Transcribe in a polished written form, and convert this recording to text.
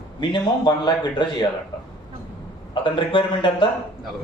Minimum 1 lakh withdraw చేయాలంట. అతని requirement ఎంత?